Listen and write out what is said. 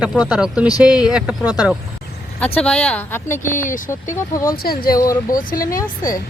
একটা প্রতারক, তুমি সেই একটা প্রতারক। আচ্ছা ভাইয়া, আপনি কি সত্যি কথা বলছেন যে ওর বউ ছেলে মেয়ে আছে?